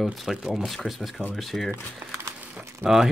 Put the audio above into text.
It's like almost Christmas colors here.